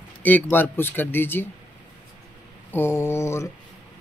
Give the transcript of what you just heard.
एक बार पुश कर दीजिए और।